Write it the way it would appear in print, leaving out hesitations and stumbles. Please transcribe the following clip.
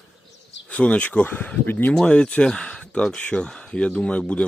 Сонечко піднімається, так що, я думаю, буде.